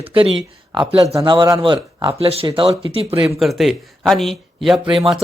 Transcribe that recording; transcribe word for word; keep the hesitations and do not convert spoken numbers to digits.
शेतकरी आपल्या जनावरांवर, आपल्या शेतावर किती प्रेम करते आणि या प्रेमाचं.